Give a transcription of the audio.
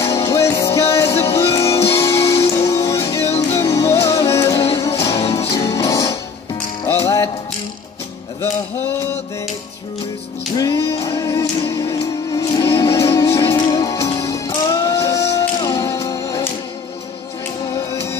When skies are blue in the morning, all I do the whole day through is dream. Oh.